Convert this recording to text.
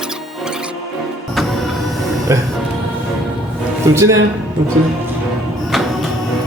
네. 좀 진해요? 좀 진해.